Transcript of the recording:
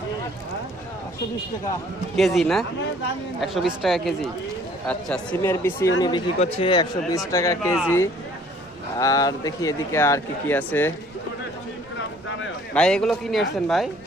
120 টাকা কেজি না? 120 টাকা কেজি। আচ্ছা, সিমের বিচি উনি বিক্রি করছে 120 টাকা কেজি। আর দেখি এদিকে আর কি কি আছে। ভাই, এগুলো কি নিয়ে আসছেন ভাই?